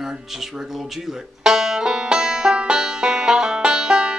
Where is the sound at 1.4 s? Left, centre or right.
Centre.